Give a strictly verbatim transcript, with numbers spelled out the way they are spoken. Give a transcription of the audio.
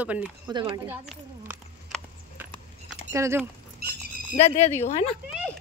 पन्नी उधर बांटिया, चलो जाओ, दे दे दियो है ना।